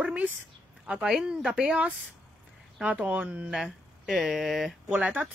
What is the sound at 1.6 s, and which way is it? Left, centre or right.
Speech, centre.